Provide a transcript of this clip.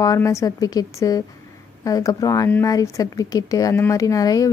Farmer certificates, அதுக்கப்புறம் unmarried certificate, அந்த மாதிரி நிறைய.